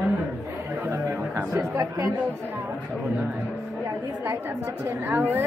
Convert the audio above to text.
She's got candles now. Oh, nice. Yeah, these light up to 10 hours.